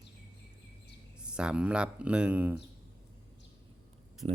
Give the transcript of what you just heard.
สำหรับ1